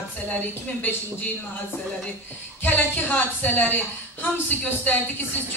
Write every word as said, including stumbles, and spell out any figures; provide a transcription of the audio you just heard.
Hadisələri, iki min beşinci ilin hadisələri, Kələki hadisələri hamısı göstərdi ki, siz